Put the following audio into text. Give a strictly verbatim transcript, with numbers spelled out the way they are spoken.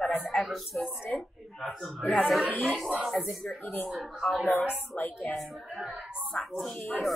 That I've ever tasted. It has a heat as if you're eating almost like a satay or.